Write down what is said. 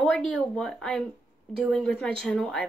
No idea what I'm doing with my channel. I